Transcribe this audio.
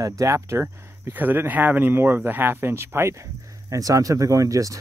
Adapter because I didn't have any more of the 1/2 inch pipe, and so I'm simply going to just